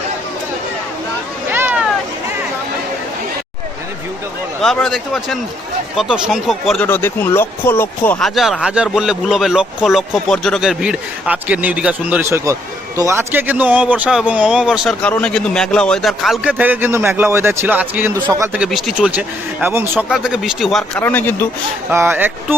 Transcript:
তো আপনারা দেখতে পাচ্ছেন কত সংখ্যক পর্যটক, দেখুন লক্ষ লক্ষ, হাজার হাজার বললে ভুল হবে, লক্ষ লক্ষ পর্যটকের ভিড় আজকের নিউ দীঘা সুন্দরী সৈকত। তো আজকে কিন্তু অমাবস্যা এবং অমাবস্যার কারণে কিন্তু মেঘলা ওয়েদার, কালকে থেকে কিন্তু মেঘলা ওয়েদার ছিল, আজকে কিন্তু সকাল থেকে বৃষ্টি চলছে এবং সকাল থেকে বৃষ্টি হওয়ার কারণে কিন্তু একটু।